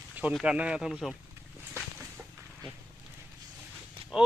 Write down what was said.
ชนกันนะฮะท่านผู้ชม